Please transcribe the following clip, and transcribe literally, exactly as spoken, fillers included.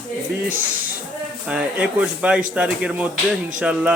বিশ একুশ বাইশ তারিখের মধ্যে ইনশাল্লাহ।